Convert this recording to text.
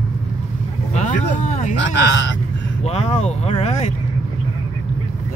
Ah, yes. Wow, all right.